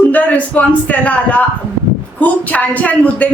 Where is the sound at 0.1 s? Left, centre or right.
Centre.